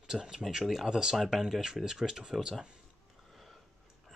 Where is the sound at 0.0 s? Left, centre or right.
Centre.